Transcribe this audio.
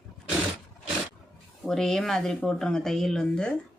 ஒரே மாதிரி போட்டுருங்க தையல் வந்து.